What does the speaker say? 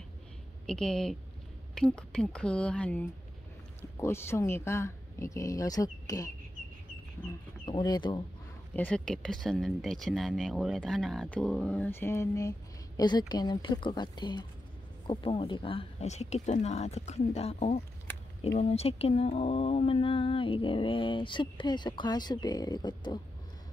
이게 핑크핑크한 꽃송이가 이게 6개. 올해도 6개 폈었는데 지난해 올해도 하나, 둘, 셋, 넷, 6개는 필 것 같아요. 꽃봉오리가 새끼 또 나와도 큰다. 이거는 새끼는 어머나 이게 왜 습해서 과습이에요. 이것도.